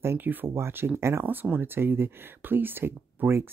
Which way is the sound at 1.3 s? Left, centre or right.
Right.